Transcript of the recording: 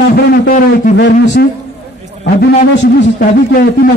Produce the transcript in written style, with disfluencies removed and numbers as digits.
Ένα χρόνο τώρα η κυβέρνηση, αντί να δώσει λύσεις στα δίκαια αιτήματα